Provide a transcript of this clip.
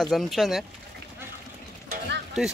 Junction है। तो इस।